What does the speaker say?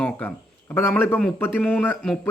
നോക്കാം. അപ്പോൾ നമ്മളിപ്പോൾ 33 30.